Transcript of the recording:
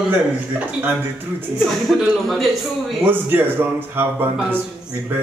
Problem is and the truth is Some people don't know boundaries. The truth is, most girls don't have boundaries with.